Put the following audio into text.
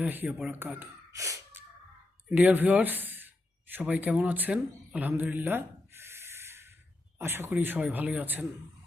বারাকাত। Dear viewers, সবাই কেমন আছেন? আলহামদুলিল্লাহ, আশা করি সবাই ভালোই আছেন।